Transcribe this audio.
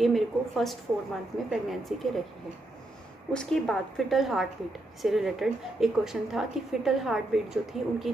ये मेरे को फर्स्ट 4 मंथ में प्रेगनेंसी के रही है। उसके बाद foetal heart beat से रिलेटेड एक क्वेश्चन था कि foetal heart beat जो थी उनकी।